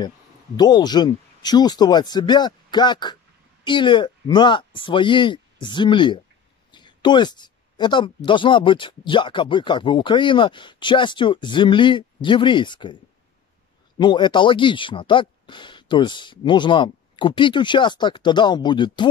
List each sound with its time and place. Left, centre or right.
0.6 s speech: centre
6.7 s a sound: centre
8.3 s speech: centre
13.9 s speech: centre